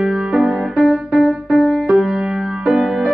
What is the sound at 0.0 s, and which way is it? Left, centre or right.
Music, centre.